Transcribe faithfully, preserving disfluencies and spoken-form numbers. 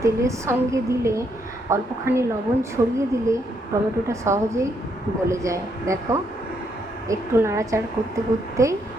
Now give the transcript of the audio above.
তেলের সঙ্গে দিলে, অল্পখানি লবণ ছড়িয়ে দিলে টমেটোটা সহজেই গলে যায়। দেখো, একটু নাড়াচাড়া করতে করতেই।